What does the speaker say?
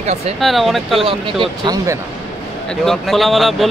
আছে। হ্যাঁ, না, অনেক কালেকশন দেখতে পাচ্ছি। ভাঙবে না, একদম খোলামেলা।